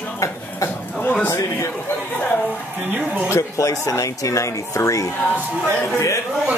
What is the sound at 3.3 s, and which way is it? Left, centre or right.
Speech, left.